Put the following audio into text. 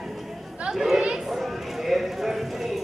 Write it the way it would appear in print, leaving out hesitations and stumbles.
Go, Chris.